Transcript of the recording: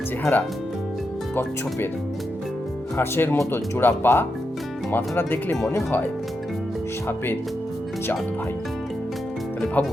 চেহারা কচ্ছপের, হাঁসের মতো জোড়া পা, মাথাটা দেখলে মনে হয় সাপের চাঁদ ভাই। তাহলে ভাবুন।